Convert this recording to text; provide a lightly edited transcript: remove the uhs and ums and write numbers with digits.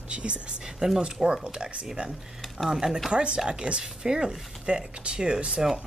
Jesus, than most oracle decks even. And the card stack is fairly thick too, so